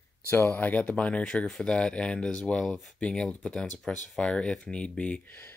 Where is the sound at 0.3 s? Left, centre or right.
Left; by 3.6 s centre.